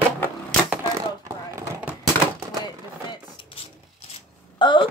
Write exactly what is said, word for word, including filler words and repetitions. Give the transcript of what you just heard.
Turbo Spritle with defense. Oh.